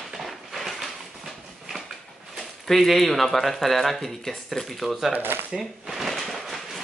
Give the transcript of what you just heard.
Payday, una barretta alle arachidi che è strepitosa, ragazzi.